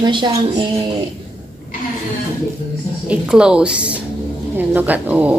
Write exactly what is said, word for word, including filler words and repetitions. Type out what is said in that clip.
Mo siyang i- i-close. Ayan, look at, oh.